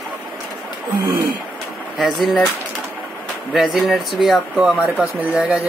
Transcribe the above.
Hazelnut, Brazil nuts भी आपको हमारे पास मिल जाएगा।